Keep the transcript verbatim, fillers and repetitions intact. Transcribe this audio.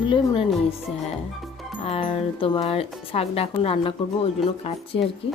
মনে হয় নিয়ে এসছে, হ্যাঁ। আর তোমার শাকটা এখন রান্না করবো, ওই জন্য কাটছি আর কি।